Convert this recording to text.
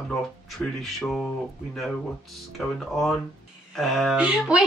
I'm not truly sure we know what's going on. We